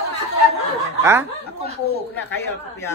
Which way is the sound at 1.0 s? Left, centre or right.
Centre.